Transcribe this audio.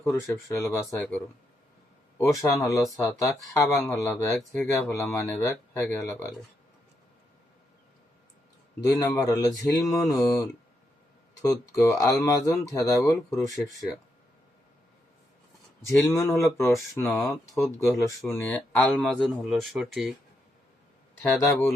খুরুশিপসি হলো বাছাই করুন। ওশান হলো ছাতা, খাবাং হলো ব্যাগ, ঝিগাপ হলো মানি ব্যাগ, ফেগে হলো বালিশ। 2 নম্বর হলো ঝিলমুনুল থুতগো আলমাজুন থেদাবুল খুরুশিপসিও। ঝিলমুন হলো প্রশ্ন, থুতগো হলো শুনে, আলমাজুন হলো সঠিক, থেদাবুল।